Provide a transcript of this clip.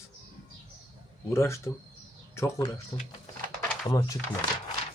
Uğraştım. Çok uğraştım. Ama çıkmadı.